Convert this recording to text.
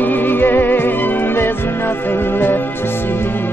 There's nothing left to see.